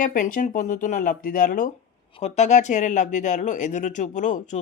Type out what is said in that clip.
Pension పొందుతున్న లబ్ధిదారులు, కొత్తగా చేరే లబ్ధిదారులు ఎదురుచూపులు.